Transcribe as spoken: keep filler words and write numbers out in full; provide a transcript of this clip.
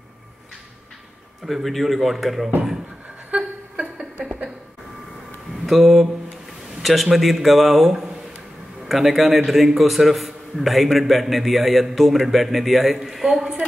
अभी video record कर रहा हूँ मैं। तो चश्मदीद गवाह हो, कनिका ने ड्रिंक को सिर्फ ढाई मिनट बैठने दिया है या दो मिनट बैठने दिया है। कोक।